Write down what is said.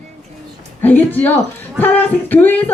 알겠지요? 사랑 교회에서.